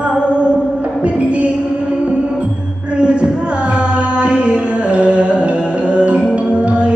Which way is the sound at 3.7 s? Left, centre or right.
Right.